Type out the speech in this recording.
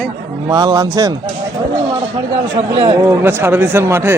মাল আনছেন? ও, ওগুলো ছাড়ে দিয়েছেন মাঠে।